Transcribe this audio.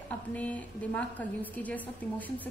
अपने दिमाग का यूज कीजिए। इस वक्त इमोशन से।